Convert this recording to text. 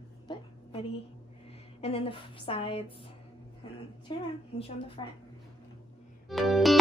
But ready. And then the sides, and turn around and show them the front.